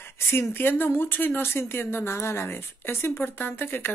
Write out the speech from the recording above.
Sintiendo mucho y no sintiendo nada a la vez. Es importante que